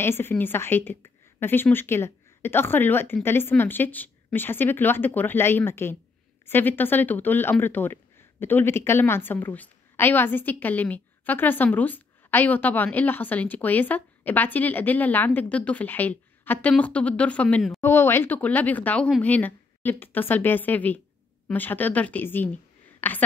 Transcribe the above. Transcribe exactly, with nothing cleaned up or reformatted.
اسف اني صحيتك. مفيش مشكلة، اتأخر الوقت، انت لسه ما مشيتش؟ مش هسيبك لوحدك وأروح لأي مكان. سافي اتصلت وبتقول الأمر طارئ، بتقول بتتكلم عن سمروس. أيوه عزيزتي اتكلمي، فاكره سمروس؟ أيوه طبعا، إيه اللي حصل؟ انت كويسة؟ ابعتي لي الأدلة اللي عندك ضده في الحال، هتتم خطوبه دورفه منه، هو وعيلته كلها بيخدعوهم هنا. اللي بتتصل بيها سافي مش هتقدر تأذيني. أحسن.